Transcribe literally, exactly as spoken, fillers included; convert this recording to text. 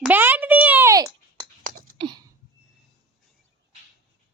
Bat দিয়ে।